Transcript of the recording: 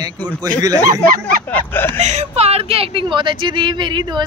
Cute कोई भी लगे। पार्थ की एक्टिंग बहुत अच्छी थी मेरी दोस्त।